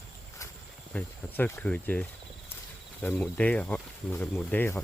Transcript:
Bây giờ khử chứ là một đê họ, một đê họ.